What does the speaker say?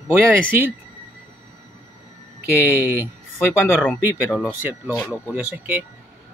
Voy a decir que fue cuando rompí, pero lo curioso es que